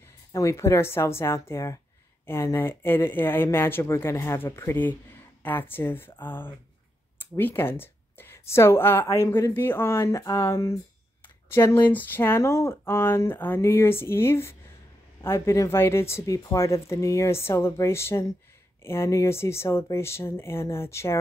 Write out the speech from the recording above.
And we put ourselves out there. And I imagine we're going to have a pretty active weekend. So I am going to be on Jenlyn's channel on New Year's Eve. I've been invited to be part of the New Year's celebration and New Year's Eve celebration and a charity.